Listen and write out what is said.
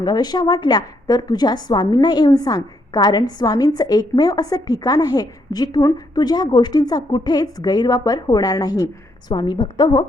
सांगाव्याशा वाटल्या तर तुझ्या स्वामींना येऊन सांग, कारण स्वामींचं एकमेव असं ठिकाण आहे जिथून तुझ्या गोष्टींचा कुठेच गैरवापर होणार नाही. स्वामी भक्त हो.